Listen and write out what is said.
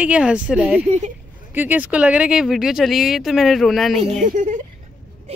ये हंस रहा है क्योंकि इसको लग रहा है कि वीडियो चली हुई है तो मैंने रोना नहीं है।